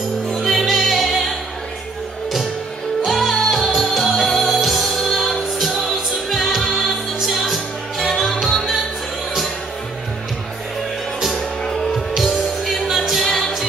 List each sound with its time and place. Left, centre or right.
0.3 s music: centre
3.1 s music: centre
7.2 s music: centre
11.3 s music: centre
12.2 s music: centre